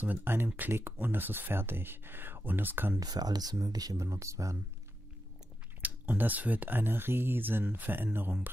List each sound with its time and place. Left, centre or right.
0.0 s speech: right
3.0 s speech: right
5.8 s speech: right